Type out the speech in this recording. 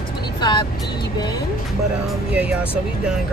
25 even. But yeah, y'all. So we done.